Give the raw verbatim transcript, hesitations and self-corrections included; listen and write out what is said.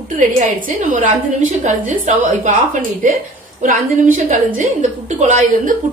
புட்டு ready ஆயிடுச்சு. நம்ம ஒரு அஞ்சு நிமிஷம் கழிஞ்சு ஸ்டவ் இப்ப ஆஃப் பண்ணிட்டு ஒரு அஞ்சு நிமிஷம் கழிஞ்சு இந்த புட்டு குழாயிலிருந்து.